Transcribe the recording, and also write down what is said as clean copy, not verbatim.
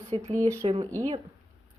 Світлішим і.